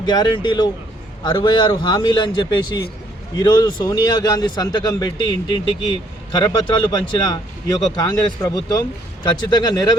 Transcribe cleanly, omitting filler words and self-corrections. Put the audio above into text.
గ్యారంటీలు 66 హామీలు అని చెప్పేసి ఈరోజు సోనియా గాంధీ సంతకం పెట్టి ఇంటింటికి కరపత్రాలు పంచిన ఈ యొక్క కాంగ్రెస్ ప్రభుత్వం ఖచ్చితంగా.